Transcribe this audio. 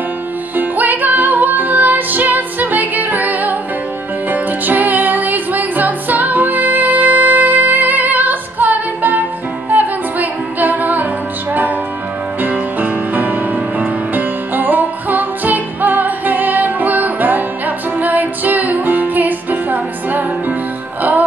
We got one last chance to make it real, to train these wings on some wheels, climbing back, heaven's waiting down on the track. Oh, come take my hand, we're riding out tonight to kiss the promised land. Oh.